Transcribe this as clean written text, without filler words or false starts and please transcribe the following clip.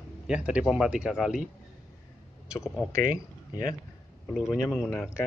Ya, tadi pompa 3 kali cukup oke ya. Pelurunya menggunakan